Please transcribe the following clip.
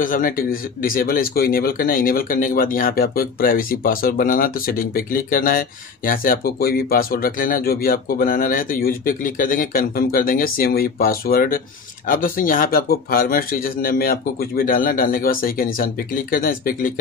सामने टिक डिसेबल, इसको इनेबल करना है। इनेबल करने के बाद यहाँ पे आपको एक प्राइवेसी पासवर्ड बनाना, तो सेटिंग पे क्लिक करना है। यहाँ से आपको कोई भी पासवर्ड रख लेना, जो भी आपको बनाना रहे तो यूज पे क्लिक कर देंगे, कंफर्म कर देंगे, सेम वही पासवर्ड। अब दोस्तों यहाँ पे आपको farmer teachers name में आपको कुछ भी डालना, डालने के बाद सही के निशान पे क्लिक कर देना। इस पे क्लिक।